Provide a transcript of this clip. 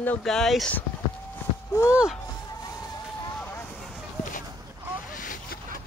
Hello guys. Woo!